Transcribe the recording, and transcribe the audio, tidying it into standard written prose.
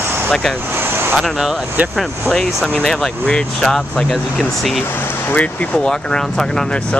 Like a, I don't know, a different place. I mean, they have like weird shops, like as you can see, weird people walking around talking on their cell.